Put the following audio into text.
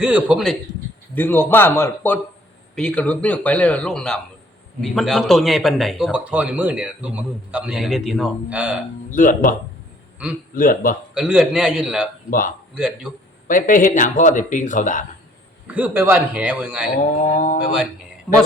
คือผมได้ดึงออกมามาปลดปีกระลุดมือไปเลยลงน้ำ มันโตใหญ่ปานใด ตัวบักท่อในมือเนี่ยตัวบักตำ ใหญ่เลยติเนาะ เออ เลือดบ่ หืม เลือดบ่ ก็เลือดแน่อยุ่นแหล้ว บ่ เลือดอยู่ ไปเฮ็ดหยังพ่อได้ปิงเขาด่า คือไปว่านแหว่าไง อ๋อ ไปว่านแห บ่